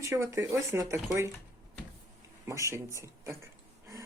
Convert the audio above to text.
Ось на такій машинці. Так.